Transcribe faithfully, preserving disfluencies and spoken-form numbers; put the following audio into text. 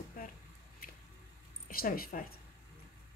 Szuper. És nem is fájt.